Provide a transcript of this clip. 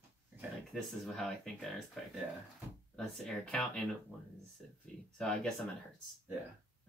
Okay. Like this is how I think an earthquake. Yeah. Let's see, count in what is it? V. So I guess I'm at hertz. Yeah.